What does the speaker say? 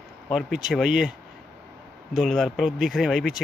और पीछे भाई ये धौलाधार पर्वत दिख रहे हैं भाई पीछे।